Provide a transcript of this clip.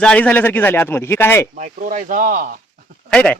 जाळी झाल्यासारखी झाली आतमध्ये. ही काय आहे? मायक्रोरायझा. आहे काय?